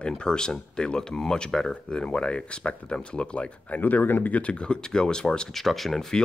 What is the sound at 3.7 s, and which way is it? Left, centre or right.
Speech, left.